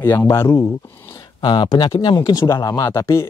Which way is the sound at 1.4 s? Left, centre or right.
Left.